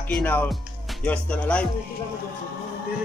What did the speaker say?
Now, you're still alive.